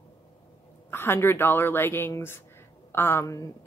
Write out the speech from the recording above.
$100 leggings.